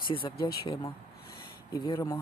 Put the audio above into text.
Всі завдячуємо і віримо.